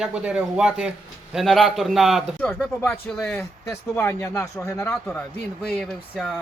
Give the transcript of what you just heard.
Як буде реагувати генератор на... Що ж, ми побачили тестування нашого генератора. Він виявився.